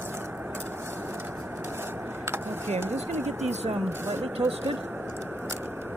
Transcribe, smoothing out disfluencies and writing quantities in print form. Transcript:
Okay, I'm just going to get these lightly toasted.